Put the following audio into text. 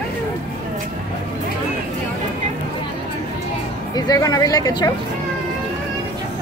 Is there gonna be like a show?